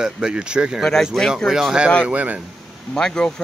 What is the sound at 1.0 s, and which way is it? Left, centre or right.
Speech, centre.